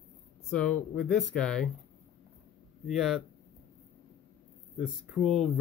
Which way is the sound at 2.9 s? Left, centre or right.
Centre.